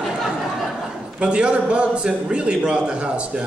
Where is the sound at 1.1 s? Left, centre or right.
Centre.